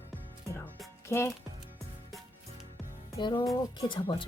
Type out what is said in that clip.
이렇게 접어줘요.